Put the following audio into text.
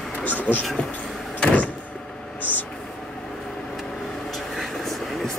Složeno.